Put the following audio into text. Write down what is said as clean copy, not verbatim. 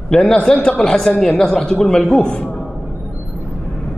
لأن الناس لن تقل حسن نية، الناس راح تقول ملقوف.